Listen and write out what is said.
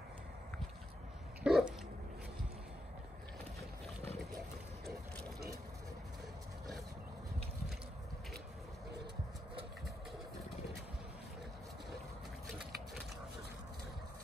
(no speech)